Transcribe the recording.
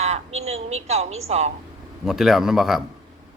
มี1มี9มี2 งวดที่แล้วมันบ่ครับ